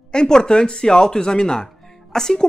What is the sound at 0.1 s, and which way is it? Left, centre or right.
Speech, left.